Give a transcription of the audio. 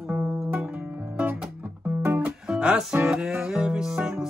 I said every single